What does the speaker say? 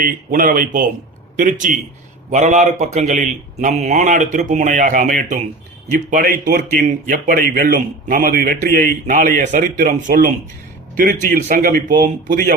உணர வைப்போம். திருச்சி வரலாறு பக்கங்களில் நம் மாநாடு திருப்புமுனையாக அமையட்டும். இப்படை தோற்கின் எப்படை வெல்லும். நமது வெற்றியை நாளைய சரித்திரம் சொல்லும். திருச்சியில் சங்கமிப்போம். புதிய.